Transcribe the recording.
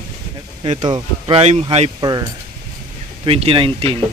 Ito, Prime Hyper 2019.